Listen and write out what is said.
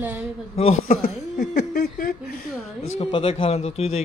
इसको पता है खाना तो तू ही देगी।